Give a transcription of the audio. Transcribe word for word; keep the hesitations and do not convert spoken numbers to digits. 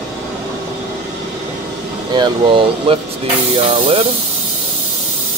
And we'll lift the uh, lid.